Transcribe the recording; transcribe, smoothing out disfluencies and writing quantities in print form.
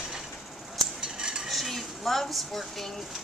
She loves working.